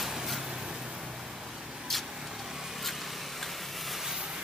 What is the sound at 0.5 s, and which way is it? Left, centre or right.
Vehicle, right.